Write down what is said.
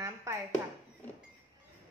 น้ำไปค่ะ